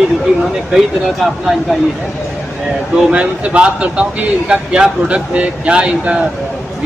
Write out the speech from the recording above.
जो कि उन्होंने कई तरह का अपना इनका ये है, तो मैं उनसे बात करता हूँ कि इनका क्या प्रोडक्ट है, क्या इनका।